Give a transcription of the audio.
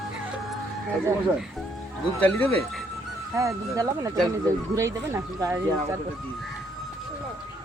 ধূপ জ্বালিয়ে দেবে? হ্যাঁ, ধূপ জ্বালাবে না, তুমি ঘুরেই দেবে না গাড়ি।